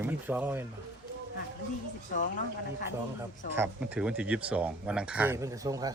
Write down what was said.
22แม่นบ่ ค่ะวันที่ 22 เนาะวันอังคารที่ 22 ครับ 22 ครับ มันถือวันที่22วันอังคาร เจ้เพิ่นก็ส่งค่า